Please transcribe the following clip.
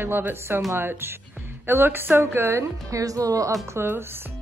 I love it so much. It looks so good. Here's a little up close.